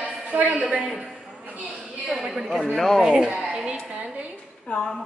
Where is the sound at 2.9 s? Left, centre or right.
Centre.